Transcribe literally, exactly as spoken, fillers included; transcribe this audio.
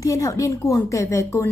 Thiên hậu điên cuồng kể về cô.